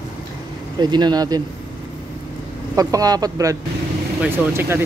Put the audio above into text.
Ready na natin. Pag pang-apat, Brad. Okay, so check natin.